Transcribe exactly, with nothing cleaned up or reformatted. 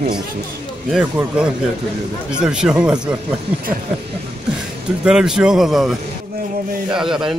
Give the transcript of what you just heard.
Musunuz? Niye korkalım ki Türkiye'de? Bize bir şey olmaz, korkmayın. Türklere bir şey olmaz abi. Ya, ya ben.